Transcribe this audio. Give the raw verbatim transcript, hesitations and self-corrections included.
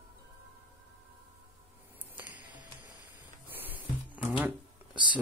Alright, so.